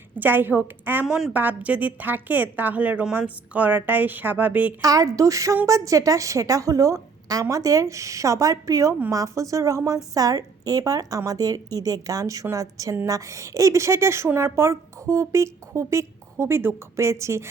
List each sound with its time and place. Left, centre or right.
0.2 s a woman's voice: right
1.0 s a woman's voice: centre
1.3 s a woman's voice: right
4.8 s a woman's voice: right